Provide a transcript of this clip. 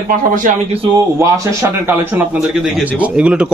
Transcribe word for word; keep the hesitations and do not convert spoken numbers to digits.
পাশাপাশি আমি কিছু ওয়াশের শার্টের কালেকশন আপনাদেরকে দেখিয়ে দিব। এগুলো একটু।